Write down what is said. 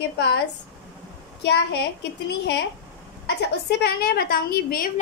के पास क्या है, कितनी है। अच्छा, उससे पहले मैं बताऊंगी वेव।